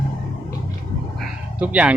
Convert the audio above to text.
ทุกอย่าง